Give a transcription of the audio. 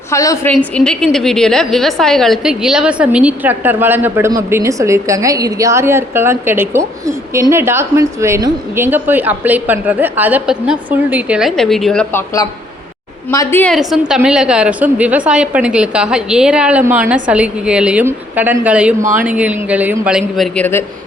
Hello friends, இன்றைக்கு இந்த வீடியோவில் விவசாயிகளுக்கு இலவச மினி டிராக்டர் வழங்கப்படும் அப்படின்னு சொல்லியிருக்காங்க. இது யார் யாருக்கெல்லாம் கிடைக்கும், என்ன டாக்குமெண்ட்ஸ் வேணும், எங்கே போய் அப்ளை பண்ணுறது, அதை பற்றின ஃபுல் டீட்டெயிலாக இந்த வீடியோவில் பார்க்கலாம். மத்திய அரசும் தமிழக அரசும் விவசாய பணிகளுக்காக ஏராளமான சலுகைகளையும் கடன்களையும் மானியங்களையும் வழங்கி வருகிறது.